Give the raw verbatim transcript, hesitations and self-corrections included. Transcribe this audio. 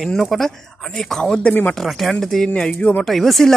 එන්නකොට අනේ කවද්ද මේ මට රට යන්න තියෙන්නේ, අයියෝ මට ඉවසිල්ලක්.